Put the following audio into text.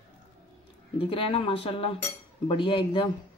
दिख रहा है ना, माशाल्लाह बढ़िया एकदम।